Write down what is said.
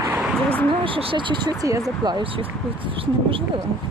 Зрозуміла, що ще чуть-чуть і я заплачу. Це ж неможливо.